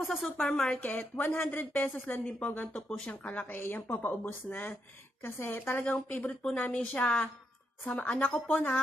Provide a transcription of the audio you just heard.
Sa supermarket, 100 pesos lang din po, ganito po siyang kalaki. Yan po, paubos na. Kasi talagang favorite po namin siya. Sa anak ko po,